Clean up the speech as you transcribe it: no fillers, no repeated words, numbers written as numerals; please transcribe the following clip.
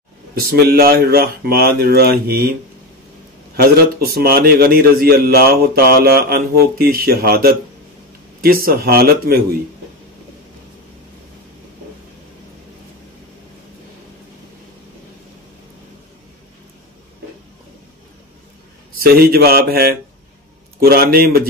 बिस्मिल्लाहिर्रहमानिर्रहीम। हज़रत उस्मान गनी रज़ी अल्लाह ताला अन्हो की शहादत किस हालत में हुई? सही जवाब है कुरान।